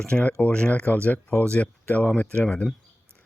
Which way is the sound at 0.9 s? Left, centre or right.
Left.